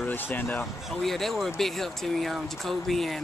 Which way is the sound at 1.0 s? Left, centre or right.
Centre.